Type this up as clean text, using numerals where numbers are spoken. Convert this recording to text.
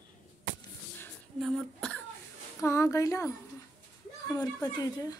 हमर कहाँ गइला हमर पति देव।